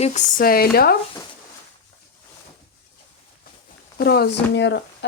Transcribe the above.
XL. Розмір.